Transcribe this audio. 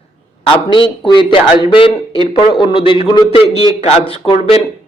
আপনি কুয়েতে আসবেন, এরপর অন্য দেশগুলোতে গিয়ে কাজ করবেন।